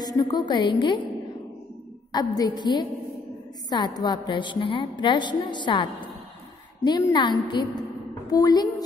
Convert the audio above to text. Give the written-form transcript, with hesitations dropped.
प्रश्न को करेंगे। अब देखिए सातवां प्रश्न है। प्रश्न 7, निम्नांकित पुल्लिंग।